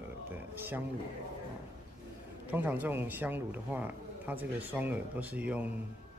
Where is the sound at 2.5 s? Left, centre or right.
Centre.